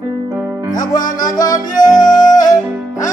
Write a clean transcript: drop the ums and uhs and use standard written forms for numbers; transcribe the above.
Nyagwanga gobie.